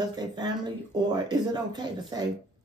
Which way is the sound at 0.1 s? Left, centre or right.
Centre.